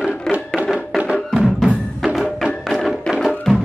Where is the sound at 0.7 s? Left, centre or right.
Centre.